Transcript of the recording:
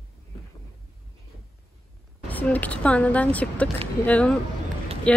Şimdi kütüphaneden çıktık. Yarın.